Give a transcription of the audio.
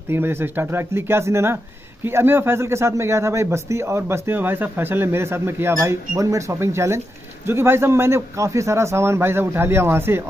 3 बजे से स्टार्ट हो रहा है। एक्चुअली क्या सीन है ना कि अभी मैं फैसल के साथ में गया था भाई बस्ती, और बस्ती में भाई साहब फैसल ने मेरे साथ में किया भाई 1 minute shopping challenge, जो कि भाई साहब मैंने काफ़ी सारा सामान भाई साहब उठा लिया वहाँ से।